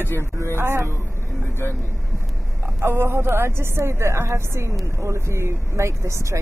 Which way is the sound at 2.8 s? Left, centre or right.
Right.